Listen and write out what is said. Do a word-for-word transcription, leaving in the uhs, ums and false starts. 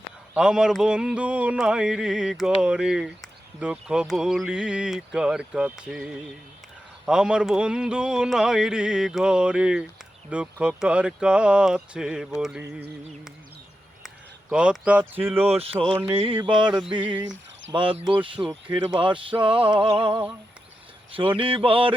আমার বন্ধু নাইরি গরে, দুঃখ বলি কার কাছে? আমার বন্ধু নাইরি ঘরে, দুঃখ কার কাছে বলি? কথা ছিল শনিবার দিন বাঁধব সুখের বাসা, শনিবার।